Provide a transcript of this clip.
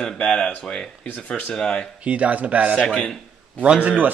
In a badass way. He's the first to die. He dies in a badass way. Second, runs into a